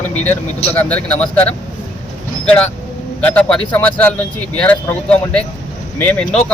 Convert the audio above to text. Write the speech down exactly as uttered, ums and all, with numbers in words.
Media మిత్రులకు అందరికీ నమస్కారం. ఇక్కడ గత పది సంవత్సరాల నుంచి బీఆర్ఎస్ ప్రభుత్వం ఉండే మేము ఎన్నో.